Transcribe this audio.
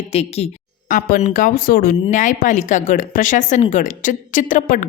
येते की आपण गाव सोडून न्यायपालिकागड, प्रशासनगड, चित्रपट.